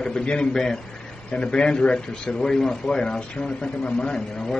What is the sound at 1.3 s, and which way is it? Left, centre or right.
A man's voice, centre.